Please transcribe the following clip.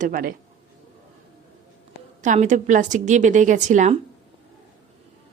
পারে। তো আমি তো প্লাস্টিক দিয়ে বেঁধে গেছিলাম।